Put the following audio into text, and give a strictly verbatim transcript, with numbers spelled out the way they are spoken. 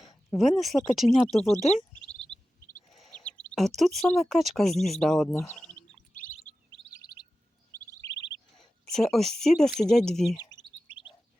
Винесла каченят до води, а тут саме качка з гнізда одна. Це ось ці, де сидять дві.